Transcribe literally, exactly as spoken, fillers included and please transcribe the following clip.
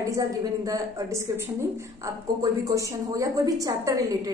I Ds are given in the description link. आपको कोई भी क्वेश्चन हो या कोई भी चैप्टर रिलेटेड।